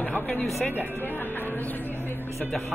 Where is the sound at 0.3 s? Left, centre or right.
Left.